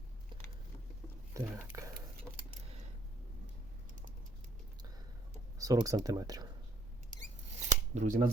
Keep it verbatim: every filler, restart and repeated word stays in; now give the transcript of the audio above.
Так. сорок сантиметрів. Друзі, над